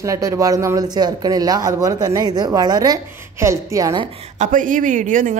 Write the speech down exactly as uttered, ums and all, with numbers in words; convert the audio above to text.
ആയിട്ട് ഒരുപാട് നമ്മളിത് ചേർക്കണില്ല. അതുപോലെ തന്നെ ഇത് വളരെ ഹെൽത്തിയാണ്. അപ്പോൾ ഈ വീഡിയോ നിങ്ങൾ